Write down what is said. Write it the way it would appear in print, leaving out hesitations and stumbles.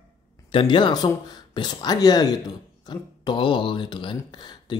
Dan dia langsung besok aja gitu kan, tolol gitu kan.